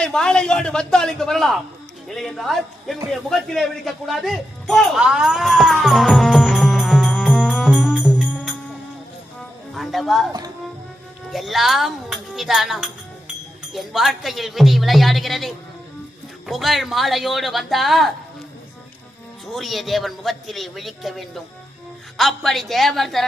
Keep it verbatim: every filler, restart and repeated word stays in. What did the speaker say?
மாலையோடு வந்தால் இங்கு வரலாம். இல்லை என்றால் என்னுடைய முகத்திலே விழிக்க கூடாது. போ. ஆ! ஆண்டவா, எல்லாம் உன் விதிதானா? என் வாழ்க்கையில் விதி விளையாடுகிறது. புகழ் மாலையோடு வந்தா சூரிய தேவன் முகத்திலே விழிக்க வேண்டும். அப்படி தேவர்.